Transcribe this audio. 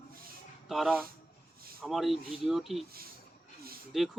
তারা আমার এই ভিডিওটি দেখুন।